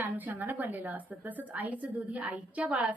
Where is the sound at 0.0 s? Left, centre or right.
Right.